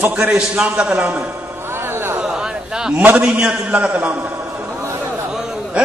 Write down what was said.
मुफक्किर इस्लाम का कलाम है, मदनी मियां किबला का कलाम है।